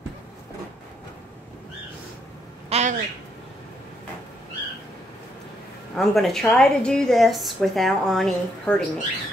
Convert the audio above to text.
I'm going to try to do this without Ani hurting me.